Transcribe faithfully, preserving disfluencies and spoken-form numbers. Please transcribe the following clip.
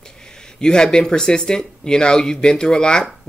You have been persistent. You know, you've been through a lot.